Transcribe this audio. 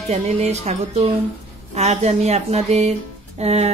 চ্যানেলে স্বাগতম। আজ আমি আপনাদের